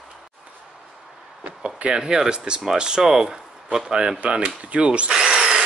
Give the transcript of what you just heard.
Okay, and here is this my saw, what I am planning to use.